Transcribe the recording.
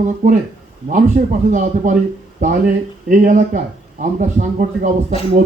করে মানুষের পাশে দাঁড়াতে পারি, তাহলে এই এলাকায় আমরা সাংগঠনিক অবস্থাকে।